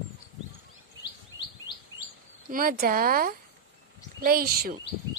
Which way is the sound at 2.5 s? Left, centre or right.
Right.